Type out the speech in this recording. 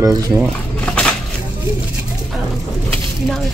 If you want. Oh, you're not.